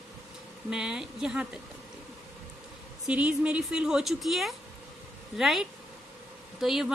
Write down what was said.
मैं यहाँ तक करती हूँ। सीरीज मेरी फिल हो चुकी है, राइट। तो ये।